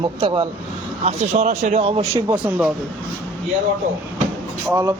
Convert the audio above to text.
মুক্তাপাল আসছে সরাসরি, অবশ্যই পছন্দ হবে। Gear auto. All.